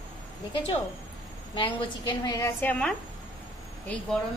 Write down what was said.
দেখেছো, mango chicken হয়ে গেছে আমার। এই গরমে।